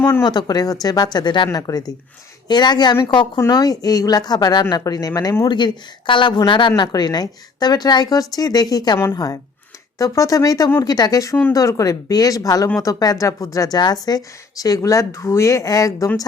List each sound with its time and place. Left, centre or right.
0.3 s a woman's voice: left
1.5 s speech: left
2.5 s a woman's voice: left
3.5 s speech: left
5.5 s a woman's voice: left